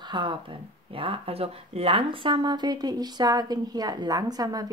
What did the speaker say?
Haben. Ja, also langsamer würde ich sagen hier, langsamer.